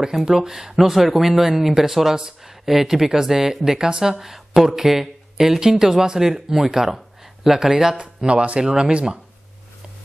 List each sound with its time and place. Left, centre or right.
0.0 s speech: centre
8.0 s speech: right